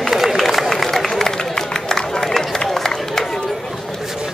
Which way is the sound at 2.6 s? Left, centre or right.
Centre.